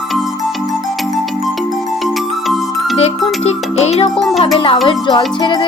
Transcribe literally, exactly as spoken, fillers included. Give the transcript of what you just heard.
দেখুন, ঠিক এই রকমভাবে লাউয়ের জল ছেড়ে।